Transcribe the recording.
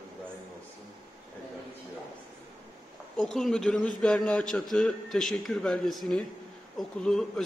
Daim olsun. Tekrar kutluyorum sizi. Okul müdürümüz Berna Çatı teşekkür belgesini okulu.